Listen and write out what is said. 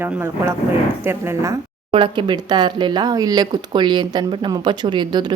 ಅವ್ನು ಮಲ್ಕೊಳಕ್ಕೆ ಬಿಡ್ತಿರ್ಲಿಲ್ಲ, ಮಲ್ಕೊಳಕ್ಕೆ ಬಿಡ್ತಾ ಇರಲಿಲ್ಲ. ಇಲ್ಲೇ ಕುತ್ಕೊಳ್ಳಿ ಅಂತ ಅಂದ್ಬಿಟ್ಟು ನಮ್ಮಪ್ಪ ಚೂರು ಎದ್ದೋದ್ರು.